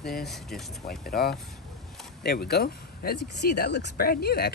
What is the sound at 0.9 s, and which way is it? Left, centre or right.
Speech, left.